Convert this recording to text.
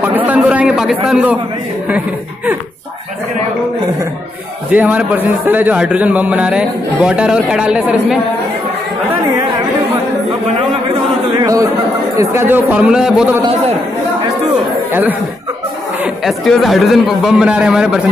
पाकिस्तान को उड़ाएंगे, पाकिस्तान को। ये हमारे परसेंट सर है जो हाइड्रोजन बम बना रहे हैं। वाटर और क्या डाल रहे हैं सर इसमें? पता नहीं है अभी तो, अब बनाऊंगा फिर तो पता चलेगा। तो इसका जो फॉर्मूला है वो तो बताओ sir. S2O से हाइड्रोजन बम बना रहे हैं हमारे।